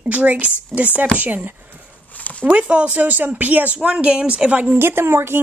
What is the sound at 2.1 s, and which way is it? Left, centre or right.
Dog, left.